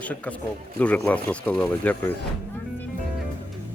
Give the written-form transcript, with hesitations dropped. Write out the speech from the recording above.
Казково. Дуже класно сказали, дякую.